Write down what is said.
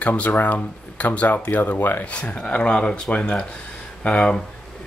Comes out the other way. I don't know how to explain that.